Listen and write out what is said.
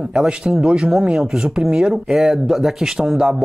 Elas têm dois momentos. O primeiro é da questão da